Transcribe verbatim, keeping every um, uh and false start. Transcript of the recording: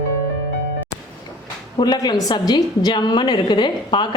உருளைக்கிழங்கு சப்ஜி ஜம்முன்னு இருக்குது. பார்க்க.